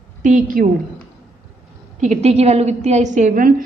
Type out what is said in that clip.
T cube, ठीक है। T की वैल्यू कितनी आई 7।